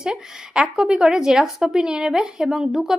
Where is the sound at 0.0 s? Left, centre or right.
Centre.